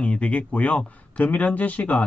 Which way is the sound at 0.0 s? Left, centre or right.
Left.